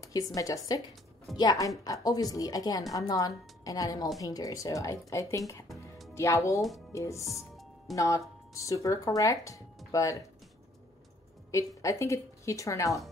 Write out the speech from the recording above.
He's majestic. Yeah, I'm obviously, again, I'm not an animal painter, so I think the owl is not super correct, but I think he turned out.